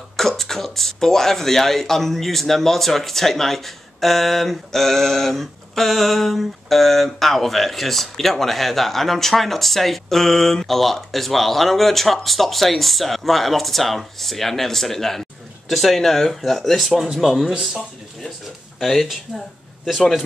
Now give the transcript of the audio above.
Cut. But whatever I'm using them mods so I can take my out of it, because you don't want to hear that. And I'm trying not to say a lot as well. And I'm going to try stop saying so. Right, I'm off to town. See, I nearly said it then. Just so you know that this one's mum's age. No. This one is